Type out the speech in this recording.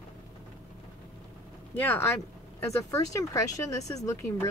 Yeah, as a first impression, this is looking